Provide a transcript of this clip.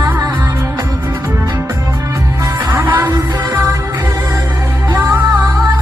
사랑스런 그.